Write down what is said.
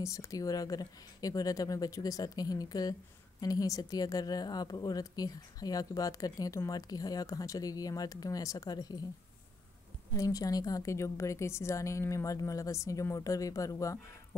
सकती और अगर एक औरत अपने बच्चों के साथ कहीं निकल नहीं सकती। अगर आप औरत की हया की बात करते हैं तो मर्द की हया कहाँ चली गई है? मर्द क्यों ऐसा कर रहे हैं? अलीम शाह ने कहा कि जो बड़े केसेस आ रहे हैं, इनमें मर्द मुलव्वस हैं। जो मोटरवे पर हुआ।